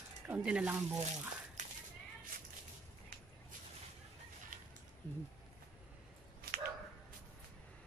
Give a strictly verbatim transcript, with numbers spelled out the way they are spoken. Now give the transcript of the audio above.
Kaunti na lang ang bunga. Mm.